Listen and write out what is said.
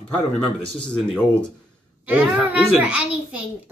You probably don't remember this. This is in the old I don't remember anything.